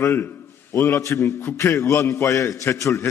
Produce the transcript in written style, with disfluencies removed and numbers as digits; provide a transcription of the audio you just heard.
오늘 아침 국회 의안과에 제출했습니다.